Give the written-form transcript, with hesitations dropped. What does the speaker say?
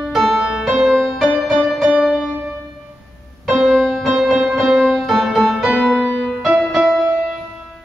(no speech)